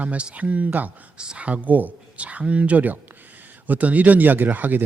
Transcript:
생각, 사고, 창조력, 어떤 이런 이야기를 하게.